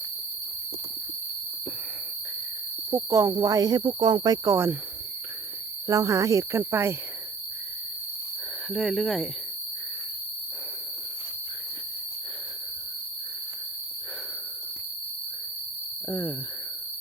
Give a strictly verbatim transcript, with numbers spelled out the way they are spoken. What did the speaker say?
ผู้กองไวให้ผู้กองไปก่อน เราหาเห็ดกันไป เรื่อยๆ เออ